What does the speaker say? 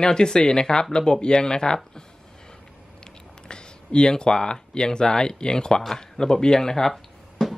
แนวที่ 4 นะครับ ระบบเอียงนะครับ เอียงขวา เอียงซ้าย เอียงขวา ระบบเอียงนะครับ